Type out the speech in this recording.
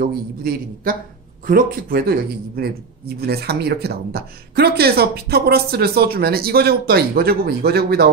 여기 2분의 1이니까 그렇게 구해도 여기 2분의 3이 이렇게 나온다. 그렇게 해서 피타고라스를 써주면 이거 제곱 더하기 이거 제곱은 이거 제곱이 나오고.